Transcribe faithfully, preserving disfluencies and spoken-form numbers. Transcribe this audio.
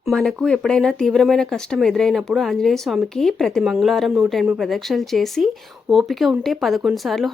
మనకు ఎప్పుడైనా తీవ్రమైన కష్టం ఎదురైనప్పుడు ఆంజనేయ స్వామికి ప్రతి మంగళవారం నూట ఎనిమిది ప్రదక్షిణలు చేసి, ఓపిక ఉంటే పదకొండు సార్లు.